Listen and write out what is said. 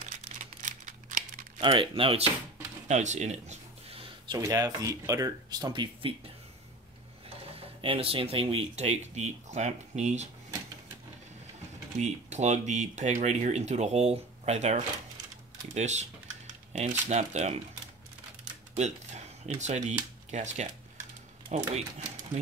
Alright, now it's in it. So we have the other Stumpie feet. And the same thing, we take the clamp knees. We plug the peg right here into the hole right there, like this, and snap them with inside the gas cap. Oh wait,